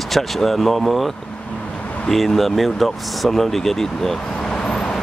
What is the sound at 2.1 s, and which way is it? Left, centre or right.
Speech, centre.